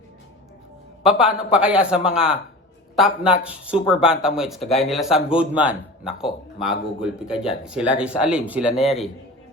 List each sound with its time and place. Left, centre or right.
1.0 s speech: centre